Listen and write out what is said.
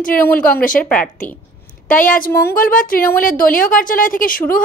তৃণমূল কংগ্রেসের প্রার্থী। তাই আজ মঙ্গলবার তৃণমূলের দলীয় কার্যালয় থেকে শুরু।